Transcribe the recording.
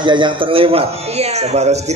Yang terlewat. Iya. Coba harus.